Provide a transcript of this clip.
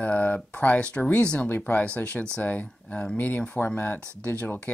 priced, or reasonably priced, I should say, medium format digital